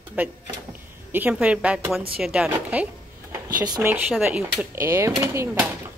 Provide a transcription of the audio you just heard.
But you can put it back once you're done, okay? Just make sure that you put everything back.